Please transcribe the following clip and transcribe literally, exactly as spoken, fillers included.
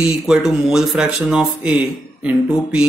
Equal to mole fraction of A into P.